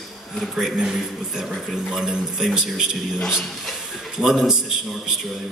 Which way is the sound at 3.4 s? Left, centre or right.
Centre.